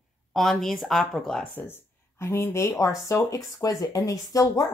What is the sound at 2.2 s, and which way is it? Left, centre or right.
Speech, left.